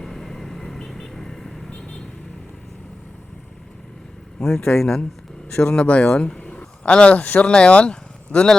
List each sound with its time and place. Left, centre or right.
0.0 s vehicle: centre
4.4 s speech: centre
5.5 s speech: left